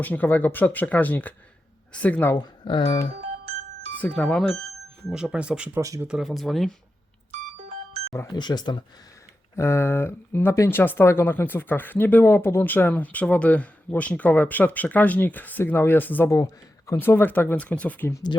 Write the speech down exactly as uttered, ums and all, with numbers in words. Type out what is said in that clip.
Głośnikowego przed przekaźnik sygnał, e, sygnał mamy. Muszę Państwa przeprosić, bo telefon dzwoni. Dobra, już jestem. E, napięcia stałego na końcówkach nie było. Podłączyłem przewody głośnikowe przed przekaźnik. Sygnał jest z obu końcówek, tak więc końcówki działają.